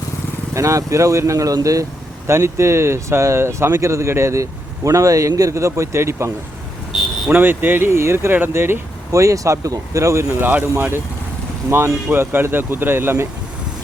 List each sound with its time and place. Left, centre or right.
0.5 s speech: right
7.3 s speech: right
10.4 s speech: right
12.1 s speech: right